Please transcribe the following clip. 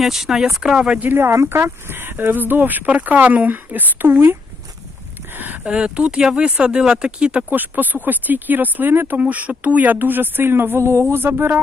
Сонячна яскрава ділянка вздовж паркану з туй. Тут я висадила такі також посухостійкі рослини, тому що туя дуже сильно вологу забирає.